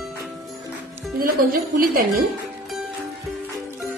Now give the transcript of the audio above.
இதுல கொஞ்சம் புளி தண்ணி.